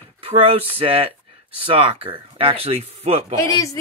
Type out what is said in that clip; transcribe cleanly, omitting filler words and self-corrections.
Pro Set Soccer. Actually, football. It is.